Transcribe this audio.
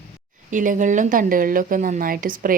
ഇലകളിലും തണ്ടുകളിലൊക്കെ നന്നായിട്ട് സ്പ്രേ.